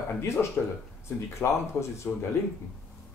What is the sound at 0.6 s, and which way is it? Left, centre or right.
Speech, left.